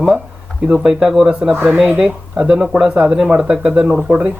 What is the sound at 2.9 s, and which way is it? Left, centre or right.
A man's voice, centre.